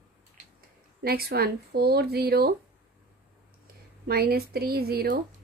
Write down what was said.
Next one, 4 0 minus 3 0.